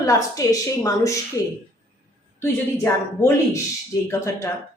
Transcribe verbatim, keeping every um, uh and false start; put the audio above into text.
লাস্টে সেই মানুষকে তুই যদি জান বলিস যে এই কথাটা।